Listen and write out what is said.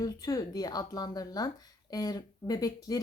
Üzültü diye adlandırılan bebekleri.